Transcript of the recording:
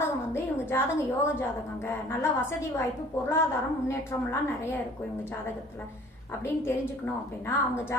வந்து இவங்க ஜாதகம் யோக ஜாதகங்க, நல்ல வசதி வாய்ப்பு, பொருளாதாரம் முன்னேற்றம்லாம் நிறைய இருக்கும் இவங்க ஜாதகத்தில் அப்படின்னு தெரிஞ்சுக்கணும் அப்படின்னா அவங்க.